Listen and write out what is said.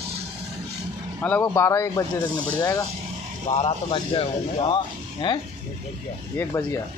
हाँ लगभग 12-1 बजे तक निपट जाएगा। 12 तो बज गए होंगे। हाँ हैं, 1 बज गया।